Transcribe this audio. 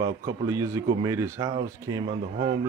About a couple of years ago, made his house, came on the homeless.